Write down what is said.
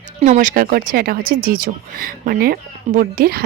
নমস্কার করছে, এটা হচ্ছে জিজু, মানে বর্দির।